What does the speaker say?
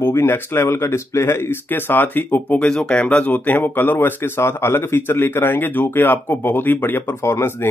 वो भी next level का डिस्प्ले है। इसके साथ ही ओप्पो के जो कैमराज होते हैं वो ColorOS के साथ अलग फीचर लेकर आएंगे जो कि आपको बहुत ही बढ़िया परफॉर्मेंस देंगे।